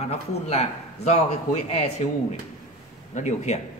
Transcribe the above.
Nó phun là do cái khối ECU này nó điều khiển.